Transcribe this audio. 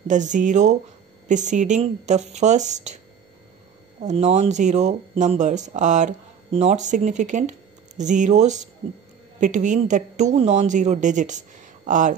The zero preceding the first non-zero numbers are not significant. Zeros between the two non-zero digits are